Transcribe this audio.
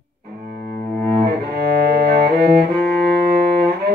(no speech)